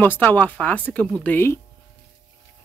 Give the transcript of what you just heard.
Mostrar o alface que eu mudei.